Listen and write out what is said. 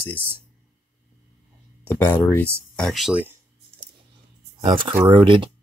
The batteries actually have corroded.